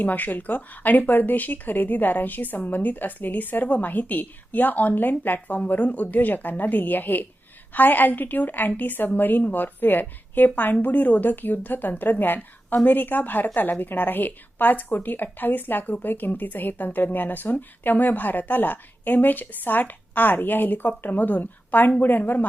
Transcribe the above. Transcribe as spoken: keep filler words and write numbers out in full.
सीमाशुल्क आणि परदेशी खरेदीदारांशी संबंधित असलेली सर्व माहिती या ऑनलाईन प्लॅटफॉर्मवरून उद्योजकांना दिली आहे. High altitude anti submarine warfare हे पाणबुडीरोधक युद्ध तंत्रज्ञान अमेरिका भारताला विकणार आहे. पाच कोटी अठ्ठावीस लाख रुपये किमतीचं हे तंत्रज्ञान असून त्यामुळे भारताला एम एच साठ आर या हेलिकॉप्टरमधून पाणबुड्यांवर.